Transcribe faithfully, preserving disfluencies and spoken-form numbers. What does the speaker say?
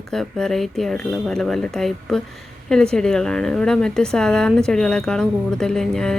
ഒക്കെ വെറൈറ്റി ആയിട്ടുള്ള പല പല ടൈപ്പ് ഇലച്ചെടികളാണ്. ഇവിടെ മറ്റ് സാധാരണ ചെടികളെക്കാളും കൂടുതൽ ഞാൻ.